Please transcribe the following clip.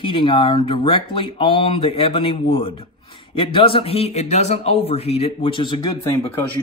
Heating iron directly on the ebony wood. It doesn't overheat it, which is a good thing because you